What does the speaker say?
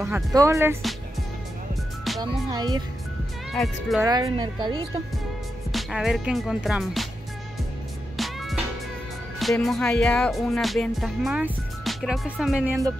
Los atoles. Vamos a ir a explorar el mercadito, a ver qué encontramos. Vemos allá unas ventas más. Creo que están vendiendo.